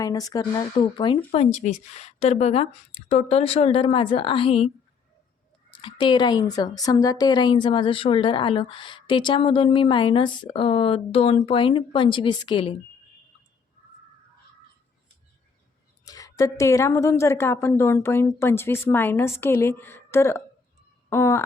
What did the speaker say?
Minus करणार 2.25. तर बघा, टोटल शोल्डर माझं आहे 13 इंच. समजा 13 इंच माझं शोल्डर आलं, त्याच्यामधून मी मायनस 2.25 केले, तर 13मधून जर का आपण 2.25 मायनस केले तर.